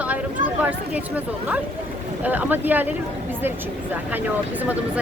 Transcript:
Ayrımcılık varsa geçmez onlar. Ama diğerleri bizler için güzel. Hani o bizim adımıza.